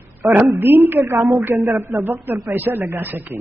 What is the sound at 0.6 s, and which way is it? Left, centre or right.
Speech, right.